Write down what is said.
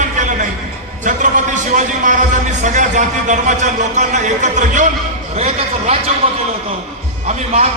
केलं नाही. छत्रपती शिवाजी महाराजांनी सगळ्या जाती धर्माच्या लोकांना एकत्र घेऊन रयतेचं राज्य उभं केलं होतं. आम्ही महात्मा.